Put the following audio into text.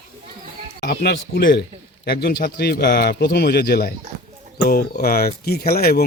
আপনার স্কুলের একজন ছাত্রী প্রথম হয়েছে জেলায়, তো কি খেলা এবং